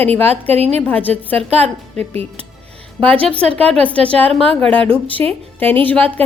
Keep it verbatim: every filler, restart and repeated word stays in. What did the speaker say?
તેની વાત કરીને ભાજપ સરકાર, રિપીટ, ભાજપ સરકાર ભ્રષ્ટાચારમાં ગળાડૂબ છે તેની જ વાત.